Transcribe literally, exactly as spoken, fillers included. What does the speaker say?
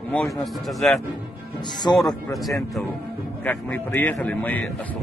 Можно сказать, сорок процентов, как мы приехали, мы.